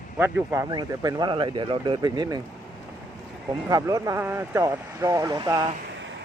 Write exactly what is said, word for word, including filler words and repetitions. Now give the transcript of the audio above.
วัดอยู่ขวามือแต่เป็นวัดอะไรเดี๋ยวเราเดินไปอีกนิดนึง ผมขับรถมาจอดรอหลวงตา